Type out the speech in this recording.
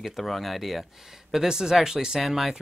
Get the wrong idea. But this is actually Sanmai